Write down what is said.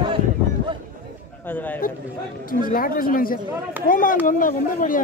लाट रहेछ मान्छे। कमान भन्दा भन्दा बढिया।